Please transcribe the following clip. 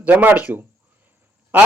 જમાડશું. આ.